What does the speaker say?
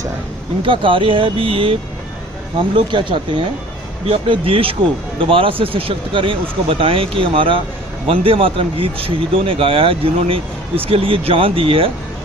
इनका कार्य है भी ये, हम लोग क्या चाहते हैं भी अपने देश को दोबारा से सशक्त करें, उसको बताएं कि हमारा वंदे मातरम गीत शहीदों ने गाया है, जिन्होंने इसके लिए जान दी है।